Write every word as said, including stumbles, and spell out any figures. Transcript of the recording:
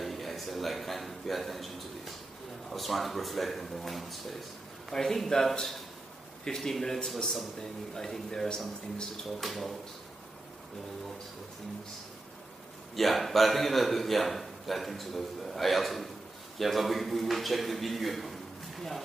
I said like kind of pay attention to this. Yeah. I was trying to reflect on the one on space. But I think that fifteen minutes was something. I think there are some things to talk about. There are a lot of things. Yeah, but I think that, yeah, I think so. That I also, yeah, but we, we will check the video. Yeah.